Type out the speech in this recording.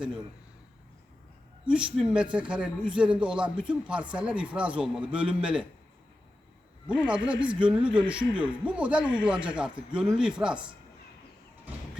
Sesleniyorum. 3000 metrekarenin üzerinde olan bütün parseller ifraz olmalı, bölünmeli. Bunun adına biz gönüllü dönüşüm diyoruz. Bu model uygulanacak artık. Gönüllü ifraz.